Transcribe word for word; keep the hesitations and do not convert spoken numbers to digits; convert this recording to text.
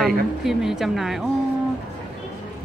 ที่มีจำหน่ายอ๋อ